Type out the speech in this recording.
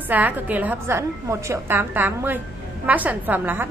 Giá cực kỳ là hấp dẫn, 1.880.000. Mã sản phẩm là.